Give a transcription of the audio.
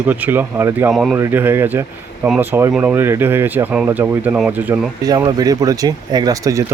করছিল, আর এদিকে আমানও রেডি হয়ে গেছে। তো আমরা সবাই মোটামুটি রেডি হয়ে গেছি, এখন আমরা যাবো ঈদের নামাজের জন্য। এই যে আমরা বেরিয়ে পড়েছি, এক রাস্তায় যেতে।